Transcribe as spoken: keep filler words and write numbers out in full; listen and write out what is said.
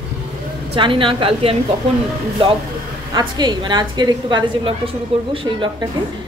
জানি না কালকে আমি কখন ব্লগ, আজকেই মানে আজকের একটু বাদে যে ব্লগটা শুরু করব সেই ব্লগটাকে।